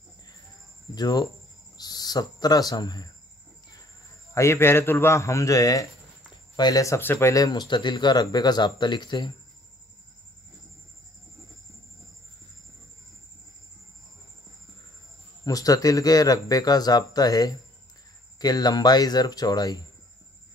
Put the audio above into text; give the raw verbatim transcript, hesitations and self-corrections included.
जो सत्रह सम है। आइए प्यारे तुलबा, हम जो है पहले सबसे पहले मुस्ततिल का रकबे का ज़ाब्ता लिखते हैं। मुस्ततिल के रकबे का ज़ाब्ता है कि लंबाई ज़र्ब चौड़ाई।